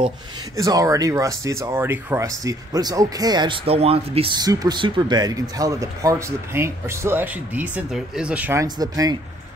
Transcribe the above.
Is already rusty, it's already crusty, but it's okay. I just don't want it to be super, super bad. You can tell that the parts of the paint are still actually decent. There is a shine to the paint.